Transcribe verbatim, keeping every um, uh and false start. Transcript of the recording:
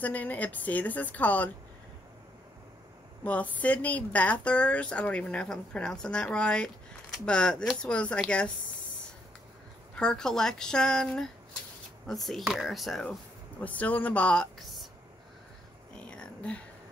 In Ipsy. This is called, well, Sydney Bathers. I don't even know if I'm pronouncing that right. But this was, I guess, her collection. Let's see here. So it was still in the box. And